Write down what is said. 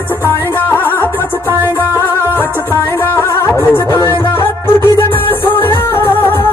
पछताएगा पछताएगा पछताएगा पछताएगा। तुर्की दे मैं सोहणिया।